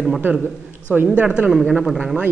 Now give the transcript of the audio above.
மட்டும் இருக்குது. ஸோ இந்த இடத்துல நமக்கு என்ன பண்ணுறாங்கன்னா,